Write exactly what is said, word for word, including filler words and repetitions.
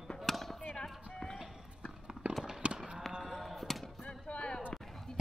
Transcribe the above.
오케이, 라스트. 응, 좋아요.